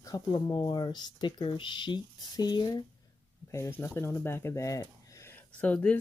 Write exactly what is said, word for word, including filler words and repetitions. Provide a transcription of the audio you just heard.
A couple of more sticker sheets here. Okay, there's nothing on the back of that. So this